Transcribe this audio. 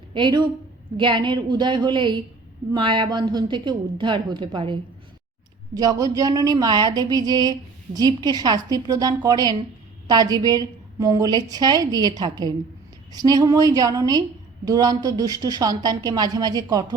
এইরূপ জ্ঞানের উদয় হলেই মায়াবন্ধন থেকে উদ্ধার হতে পারে। জগজ্জননী মায়াদেবী যে জীবকে শাস্তি প্রদান করেন তা জীবের মঙ্গলেচ্ছায় দিয়ে থাকেন। স্নেহময়ী জননী দুরন্ত দুষ্টু সন্তানকে মাঝে মাঝে কঠোর।